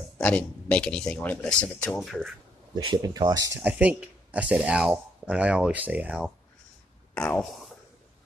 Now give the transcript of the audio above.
I didn't make anything on it, but I sent it to him for the shipping cost. I think I said ow. I always say ow. Ow.